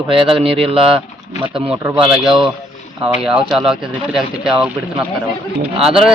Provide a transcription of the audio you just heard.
ಹೊಳೆದಾಗ ನೀರಿಲ್ಲ ಮತ್ತು ಮೋಟ್ರ್ ಬಾದಾಗ್ಯಾವ. ಅವಾಗ ಯಾವ ಚಾಲು ಆಗ್ತೈತೆ, ರಿಪೇರಿ ಆಗ್ತೈತಿ, ಅವಾಗ ಬಿಡ್ತಾನತ್ತಾರೆ ಅವ್ರು. ಆದ್ರೆ.